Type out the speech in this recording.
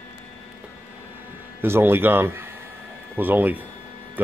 Is only gone. Was only.